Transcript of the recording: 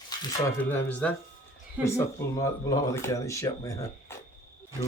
Misafirlerimizden fırsat bulamadık yani iş yapmaya.